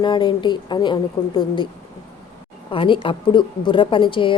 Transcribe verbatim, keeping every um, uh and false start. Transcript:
ఉన్నాడేంటి అని అనుకుంటుంది. అని అప్పుడు బుర్ర పనిచేయ.